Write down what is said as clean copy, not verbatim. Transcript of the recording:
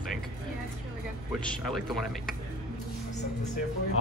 Think. Yeah, it's really good. Which I like the one I make.